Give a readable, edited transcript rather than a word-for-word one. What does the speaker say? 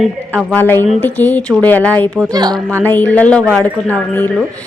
వాళ్ళ ఇంటికి చూడు ఎలా అయిపోతుందో. మన ఇళ్ళల్లో వాడుకున్న నీళ్ళు.